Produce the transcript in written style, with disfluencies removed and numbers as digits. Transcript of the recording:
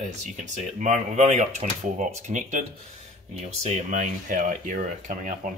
As you can see at the moment, we've only got 24 volts connected, and you'll see a main power error coming up on